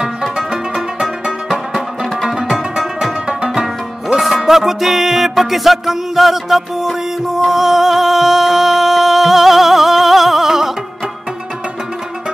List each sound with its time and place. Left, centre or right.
0.0 s music: centre